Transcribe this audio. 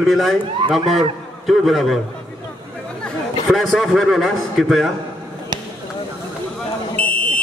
गुल्मीलाई number 2 बराबर। Flash of गर्नुहोला कृपया।